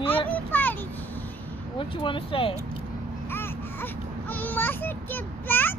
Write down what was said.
Everybody. What you want to say? I must get back.